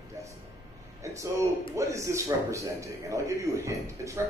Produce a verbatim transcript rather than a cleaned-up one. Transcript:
Decimal. And so what is this representing? And I'll give you a hint. It's representing